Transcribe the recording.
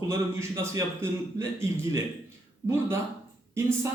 Okulları bu işi nasıl yaptığıyla ilgili. Burada insan